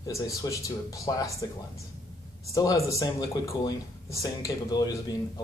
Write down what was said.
is they switched to a plastic lens. Still has the same liquid cooling, the same capabilities of being